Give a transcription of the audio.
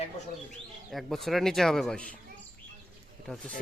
1 বছরের নিচে হবে বয়স। এটা হচ্ছে।